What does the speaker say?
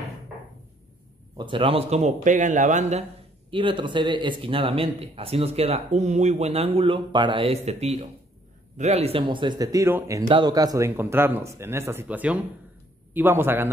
Observamos cómo pega en la banda y retrocede esquinadamente. Así nos queda un muy buen ángulo para este tiro. Realicemos este tiro en dado caso de encontrarnos en esta situación y vamos a ganar.